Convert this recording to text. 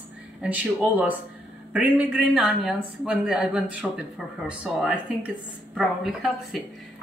And she always bring me green onions when I went shopping for her. So I think it's probably healthy.